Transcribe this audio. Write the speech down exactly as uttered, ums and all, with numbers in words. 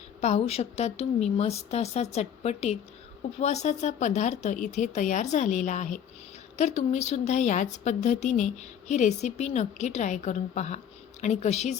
पाहू शकता तुम्ही, मस्त असा चटपटीत उपवासाचा पदार्थ इथे तयार झालेला आहे. तर तुम्हीसुद्धा याच पद्धतीने ही रेसिपी नक्की ट्राय करून पहा आणि कशी.